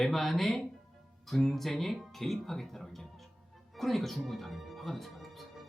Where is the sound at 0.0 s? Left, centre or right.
Centre.